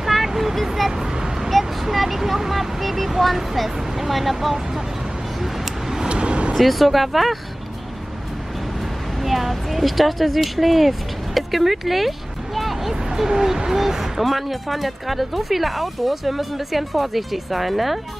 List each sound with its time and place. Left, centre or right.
0.0 s vehicle: centre
0.9 s vehicle: right
1.5 s speech: centre
6.0 s vehicle: right
6.5 s speech: centre
9.2 s speech: centre
12.9 s speech: centre